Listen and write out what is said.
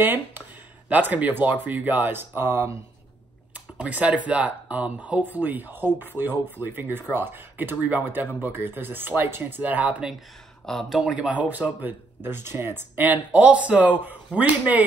Game. That's going to be a vlog for you guys. I'm excited for that. Hopefully, hopefully, hopefully, fingers crossed, get to rebound with Devin Booker. There's a slight chance of that happening. Don't want to get my hopes up, but there's a chance. And also, we made